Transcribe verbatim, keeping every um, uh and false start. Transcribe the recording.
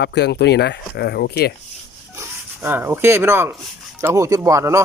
รับเครื่องตัวนี้นะอ่าโอเค อ่าโอเคพี่น้องก็หูจุดบอดแล้วเนาะ